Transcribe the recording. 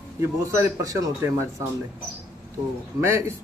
ये बहुत सारे प्रश्न होते हैं हमारे सामने। तो मैं इस